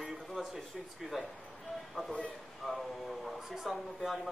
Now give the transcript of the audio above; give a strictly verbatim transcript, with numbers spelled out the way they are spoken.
いう方たちと一緒に作りたい。あと、あの鈴木さんの提案ありま